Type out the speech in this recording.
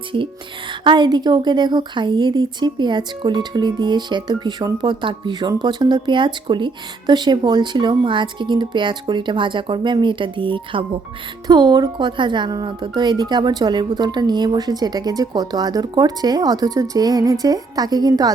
আর এদিকে ওকে দেখো খাইয়ে দিচ্ছি পেঁয়াজ কলি ঠলি দিয়ে। সে তো তার ভীষণ পছন্দ পেঁয়াজ কলি। তো সে বলছিল মা আজকে কিন্তু পেঁয়াজ কলিটা ভাজা করবে, আমি এটা দিয়েই খাবো। তো ওর কথা জানো না তো। তো এদিকে আবার জলের বোতলটা নিয়ে বসেছে, এটাকে যে কত আদর করছে, অথচ যে এনেছে তাকে কিন্তু।